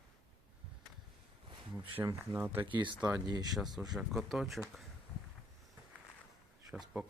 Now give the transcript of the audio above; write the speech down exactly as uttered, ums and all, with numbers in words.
В общем, на такій стадії сейчас уже коточок. Сейчас.